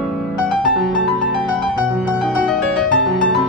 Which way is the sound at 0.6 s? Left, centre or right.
Centre.